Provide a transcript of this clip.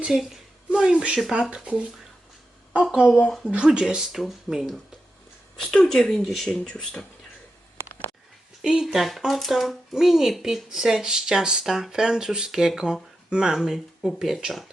W moim przypadku około 20 minut w 190 stopniach. I tak oto mini pizzę z ciasta francuskiego mamy upieczoną.